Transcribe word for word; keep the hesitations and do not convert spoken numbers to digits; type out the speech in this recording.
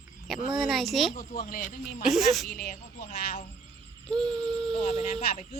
จับมือหน่อยสิ ก็ทวงเลยต้องมีหมาสามปีเลยก็ทวงเรา ก็ว่าไปนั้นพาไปคือ